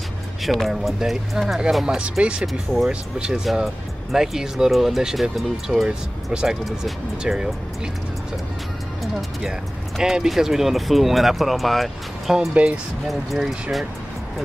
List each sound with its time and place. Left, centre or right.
0.4 s speech: centre
2.0 s speech: centre
2.4 s speech: centre
2.9 s speech: centre
9.0 s speech: centre
12.6 s speech: centre
13.0 s speech: centre